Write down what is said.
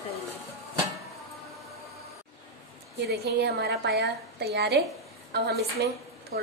करेंगे। ये देखें, ये हमारा पाया तैयार है। अब हम इसमें थोड़ा।